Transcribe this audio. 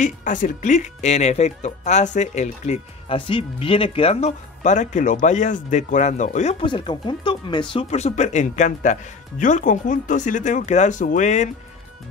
Y hace el clic, en efecto, hace el clic. Así viene quedando para que lo vayas decorando. Oigan, pues el conjunto me súper, súper encanta. Yo al conjunto sí le tengo que dar su buen